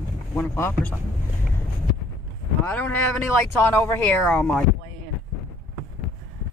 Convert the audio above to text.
1 o'clock or something. I don't have any lights on over here on my land.